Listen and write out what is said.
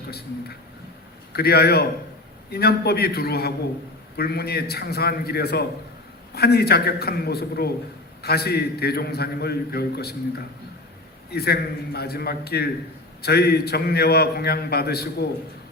것입니다. 그리하여 인연법이 두루하고 불문이 창성한 길에서 환희 자격한 모습으로 다시 대종사님을 배울 것입니다. 이생 마지막 길 저희 정례와 공양 받으시고.